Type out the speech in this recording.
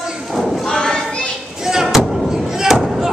Get up! Get up!